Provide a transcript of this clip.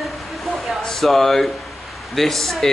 So this